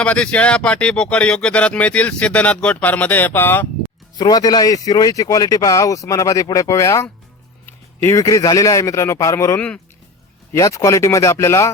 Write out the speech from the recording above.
उस्मानाबादी शेळ्या, पाटी, बोकड योग्य दरात मिळतील सिद्धनाथ गोट फार्म मध्ये. पहा, सुरुवातीला ही सिरोहीची क्वालिटी पहा. उस्मानाबादी पुढे पाहूया. ही विक्री झालेली आहे मित्रांनो फार्मवरून. याच क्वालिटीमध्ये आपल्याला.